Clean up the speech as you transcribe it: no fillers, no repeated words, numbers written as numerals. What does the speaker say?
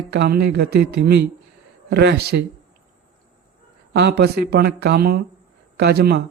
કામની ગતિ ધીમી રહેશે. આ પછી પણ કામકાજમાં.